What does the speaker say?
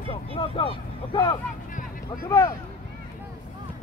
Encore, encore, encore.